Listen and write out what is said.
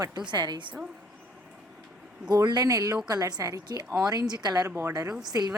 పట్టు saris. Golden yellow colour శారీకి orange colour border, silver.